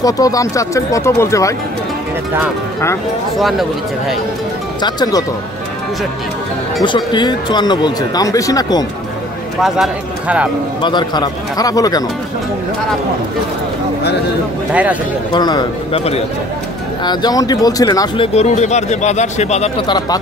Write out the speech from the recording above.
কত দাম চাচ্ছেন, কত বলছে ভাই? এটার দাম হ্যাঁ 54 বলছে ভাই। চাচ্ছেন কত? 65। 65, 54 বলছে। দাম বেশি না কম? বাজার একটু খারাপ। বাজার খারাপ। খারাপ হলো কেন? ভাইরাসের জন্য। করোনা ব্যাপারই আছে। যেমনটি বলছিলেন, আসলে গরুর এবার যে বাজার, সে বাজারটা তারা পাচ্ছে।